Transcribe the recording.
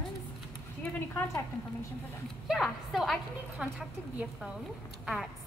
Do you have any contact information for them? Yeah, so I can be contacted via phone at